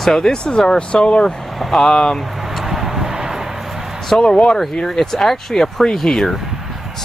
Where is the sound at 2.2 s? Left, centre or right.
Centre.